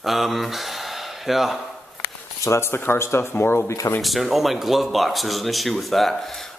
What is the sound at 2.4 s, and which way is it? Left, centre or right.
Speech, left.